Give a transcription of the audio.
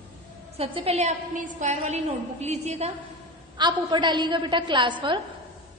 सबसे पहले आप अपनी स्क्वायर वाली नोटबुक लीजिएगा, आप ऊपर डालिएगा बेटा क्लास वर्क।